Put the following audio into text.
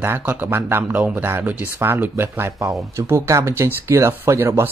គាត់ក៏បានដាំដងបដាដូចជាស្វាលួចបេះផ្លែប៉ោម។ ចំពោះការបញ្ចេញ skill effect របស់